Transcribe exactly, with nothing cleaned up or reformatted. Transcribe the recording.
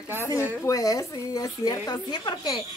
Sí, pues, sí, es cierto, sí, porque.